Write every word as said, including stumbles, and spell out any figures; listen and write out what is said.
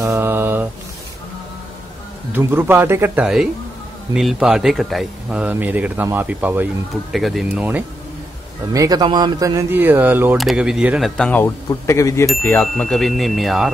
දුඹුරු පාට එකටයි නිල් පාට එකටයි. මේ දෙකට තමයි අපි පවර් ඉන්පුට් එක දෙන්න ඕනේ. මේක තමයි මෙතනදී ලෝඩ් එක විදිහට නැත්නම් අවුට්පුට් එක විදිහට ක්‍රියාත්මක වෙන්නේ මෙයා.